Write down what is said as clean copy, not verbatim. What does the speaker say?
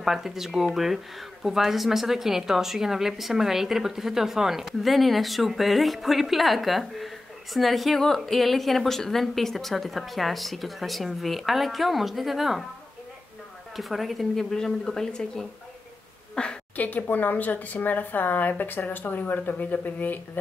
Πάρτι της Google που βάζεις μέσα το κινητό σου για να βλέπεις σε μεγαλύτερη υποτίθεται οθόνη. Δεν είναι super, έχει πολύ πλάκα. Στην αρχή εγώ η αλήθεια είναι πως δεν πίστεψα ότι θα πιάσει και ότι θα συμβεί, αλλά κι όμως δείτε εδώ. Και φοράω και την ίδια μπλούζα με την κοπελίτσα εκεί. Και εκεί που νόμιζα ότι σήμερα θα επεξεργαστώ γρήγορα το βίντεο επειδή δεν